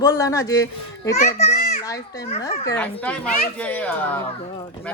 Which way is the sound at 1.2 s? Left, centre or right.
Left.